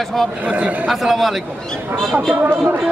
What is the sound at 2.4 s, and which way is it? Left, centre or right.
Speech, right.